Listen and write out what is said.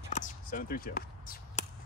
7-3-2.